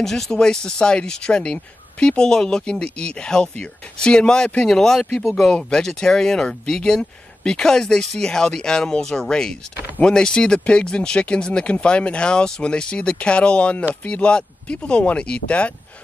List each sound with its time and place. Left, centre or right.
0.0 s speech: centre; by 15.7 s left